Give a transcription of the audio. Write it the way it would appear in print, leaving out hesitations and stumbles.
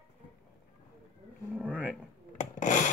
All right.